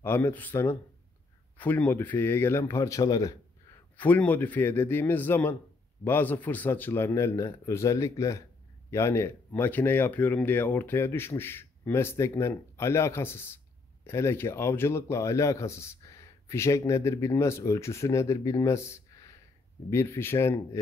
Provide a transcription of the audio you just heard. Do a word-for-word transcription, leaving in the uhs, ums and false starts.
Ahmet Usta'nın full modifiyeye gelen parçaları. Full modifiye dediğimiz zaman bazı fırsatçıların eline, özellikle yani makine yapıyorum diye ortaya düşmüş, meslekle alakasız, hele ki avcılıkla alakasız, fişek nedir bilmez, ölçüsü nedir bilmez, bir fişeğin.